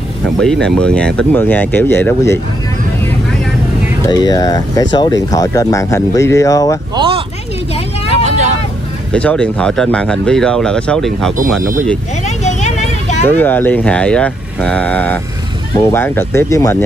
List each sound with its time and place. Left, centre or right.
0.4 s speech: centre
4.0 s speech: centre
7.0 s a sound: centre
9.1 s speech: centre
11.6 s speech: right
12.3 s vehicle: left
13.4 s speech: centre